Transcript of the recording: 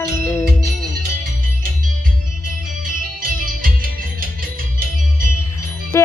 น